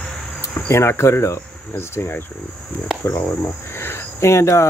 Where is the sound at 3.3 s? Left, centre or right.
Left.